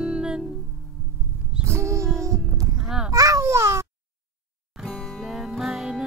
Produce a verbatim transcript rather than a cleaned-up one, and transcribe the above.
Schwimmen. Ah. Alle meine.